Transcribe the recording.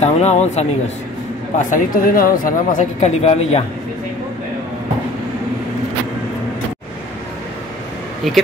Una onza, amigos. Pasadito de una onza, nada más hay que calibrarle ya. ¿Y qué